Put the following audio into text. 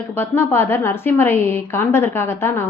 பத்மபாதர் நரசிம்மரை காண்பதற்காகத்தான் நான்.